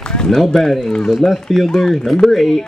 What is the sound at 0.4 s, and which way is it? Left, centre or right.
Speech, centre.